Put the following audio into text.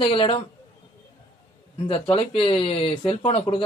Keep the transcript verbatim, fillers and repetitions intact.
குழந்தைகளிடம் இந்த தொலைபே செல்போனை கொடுக்க.